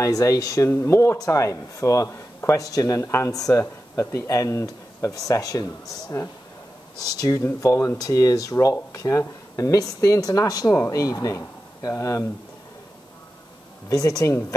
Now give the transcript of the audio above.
Organisation, more time for question and answer at the end of sessions. Yeah? Student volunteers rock, yeah? And missed the international evening. Visiting